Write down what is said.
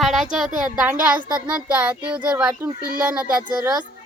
झाडाच्या त्या दांड्या असतात ना, ते जर वाटून पिल्लं ना त्याचं रस.